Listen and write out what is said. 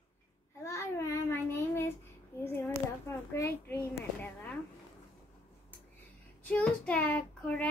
Hello everyone, my name is Using from Grade 3 Mandala. Choose the correct.